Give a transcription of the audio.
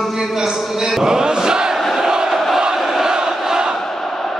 Та студенти.